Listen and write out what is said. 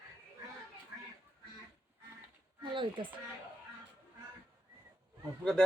ভালো হইতাছে। পুরো।